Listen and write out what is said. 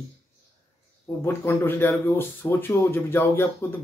वो बहुत controversial dialogue है, वो सोचो जब जाओगे आपको तो।